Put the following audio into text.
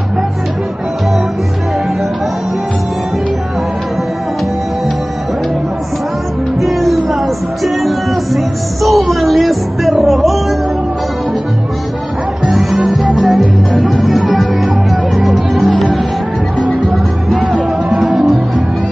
Saquen las chelas y súbanle este rolón.